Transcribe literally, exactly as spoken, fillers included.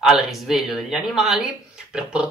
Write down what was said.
al risveglio degli animali, per portare